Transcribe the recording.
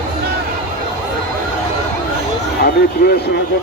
আমি প্রিয় সহকর্মী।